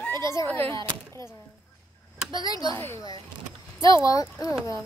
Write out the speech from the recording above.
It doesn't really matter. It doesn't matter. But then it goes everywhere. No, it won't. It won't go.